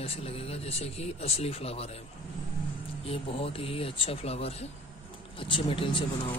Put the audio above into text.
ऐसे लगेगा जैसे कि असली फ्लावर है। ये बहुत ही अच्छा फ्लावर है, अच्छे मटेरियल से बना हुआ।